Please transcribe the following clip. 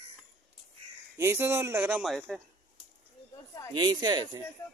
यहीं से तो लग रहा हम आए थे, यहीं से आए थे।